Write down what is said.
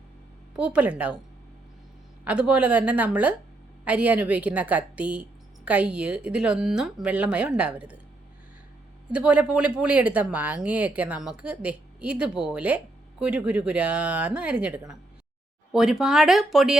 പൂപ്പലുണ്ടാവും. അതുപോലെ തന്നെ നമ്മൾ അരിയാൻ ഉപയോഗിക്കുന്ന കത്തി, കയ്യ്, ഇതിലൊന്നും വെള്ളമയം ഉണ്ടാവരുത്. ഇതുപോലെ പൂളി പൂളി എടുത്ത മാങ്ങയൊക്കെ നമുക്ക് ഇതുപോലെ കുരു കുരു കുരാന്ന് അരിഞ്ഞെടുക്കണം. ഒരുപാട് പൊടി.